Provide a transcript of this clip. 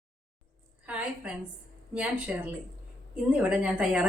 Hi friends, ഞാൻ ഷേർലി. ഇന്നിവിടെ ഞാൻ തയ്യാറാ.